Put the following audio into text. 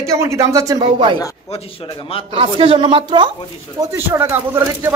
কেমন কি দাম যাচ্ছেন বাবু ভাই? 2500 টাকা মাত্র। আজকের জন্য মাত্র 2500 টাকা। বন্ধুরা দেখতে।